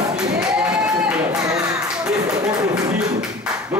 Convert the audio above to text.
Esse acontecido.